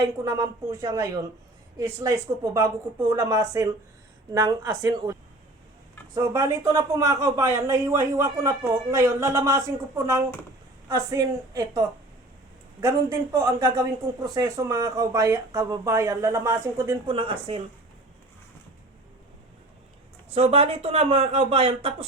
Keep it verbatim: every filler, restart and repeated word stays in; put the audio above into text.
Ko naman po siya ngayon. I-slice ko po bago ko po lamasin ng asin ulit. So, bali ito na po mga kababayan, nahiwa-hiwa ko na po. Ngayon, lalamasin ko po ng asin ito. Ganun din po ang gagawin kong proseso mga kababayan, kababayan. Lalamasin ko din po ng asin. So, bali ito na mga kababayan, tapos.